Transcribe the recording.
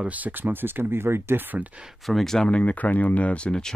Of 6 months is going to be very different from examining the cranial nerves in a child.